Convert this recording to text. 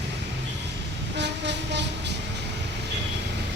(no speech)